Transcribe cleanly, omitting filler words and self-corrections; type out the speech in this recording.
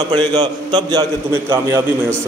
पड़ेगा, तब जाके तुम्हें कामयाबी मयस्सर।